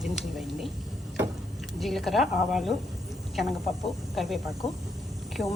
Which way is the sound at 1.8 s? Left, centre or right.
Centre.